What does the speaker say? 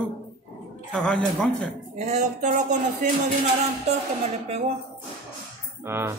Trabajaba en el monte. Ese doctor lo conocimos de una gran tos que me le pegó. Ah.